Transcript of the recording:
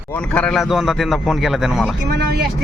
Phone करायला दोनदा तीनदा फोन केला त्यानं मला. की म्हणा.